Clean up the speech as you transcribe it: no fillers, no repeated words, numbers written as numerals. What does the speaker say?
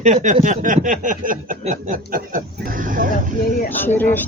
Черешня.